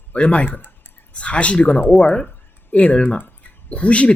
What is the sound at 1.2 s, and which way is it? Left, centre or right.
Speech, left.